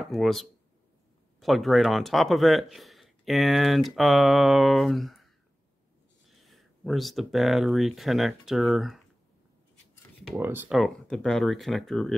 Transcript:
Was plugged right on top of it. And where's the battery connector? Oh, the battery connector